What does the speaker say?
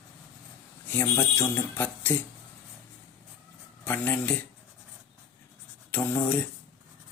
81 10 12 90.